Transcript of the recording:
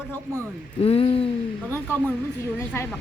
60,000 ก็เงิน 90,000 มันสิอยู่ในไสบัก